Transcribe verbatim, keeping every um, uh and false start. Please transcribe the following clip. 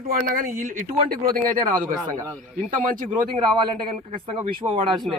వాడినా కానీ ఈ- ఇటువంటి గ్రోతింగ్ అయితే రాదు ఖచ్చితంగా. ఇంత మంచి గ్రోతింగ్ రావాలంటే కనుక ఖచ్చితంగా విశ్వ వాడాల్సిందే.